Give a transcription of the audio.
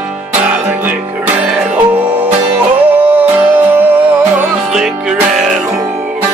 I like liquor and whores, liquor and whores.